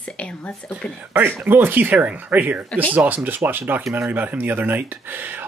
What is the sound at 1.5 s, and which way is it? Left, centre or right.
Speech, right.